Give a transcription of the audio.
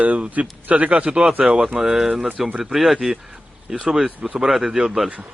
Зараз яка ситуація у вас на цьому підприємстві і що ви збираєтесь робити далі?